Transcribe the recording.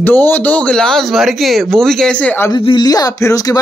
दो दो गिलास भर के, वो भी कैसे, अभी पी लिया फिर उसके बाद।